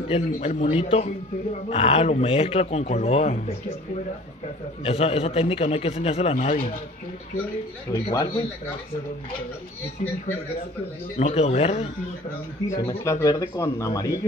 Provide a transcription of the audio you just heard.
El monito, ah, lo mezcla con color. Esa técnica no hay que enseñársela a nadie. Pero igual, güey. No quedó verde. Si mezclas verde con amarillo.